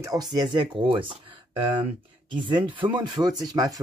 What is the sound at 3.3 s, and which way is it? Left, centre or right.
Speech, right.